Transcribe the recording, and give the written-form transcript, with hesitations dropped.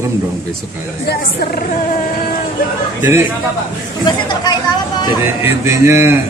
Serem dong besok kayaknya. Nggak serem. Jadi Tugasnya terkait apa, Pak? Jadi intinya.